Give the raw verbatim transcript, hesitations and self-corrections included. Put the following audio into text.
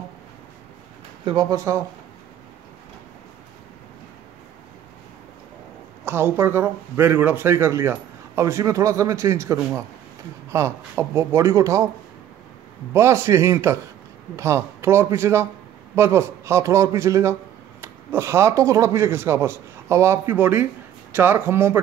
फिर वापस आओ। हाँ, ऊपर करो, वेरी गुड, अब सही कर लिया। अब इसी में थोड़ा सा मैं चेंज करूँगा। हाँ, अब बॉडी को उठाओ, बस यहीं तक। हाँ, थोड़ा और पीछे जाओ, बस बस, हाँ थोड़ा और पीछे ले जाओ, तो हाथों को थोड़ा पीछे खिसका, बस। अब आपकी बॉडी चार खंभों पर।